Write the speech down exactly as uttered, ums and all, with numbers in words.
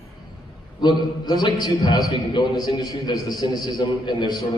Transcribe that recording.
Look, there's like two paths we can go in this industry. There's the cynicism and there's sort of.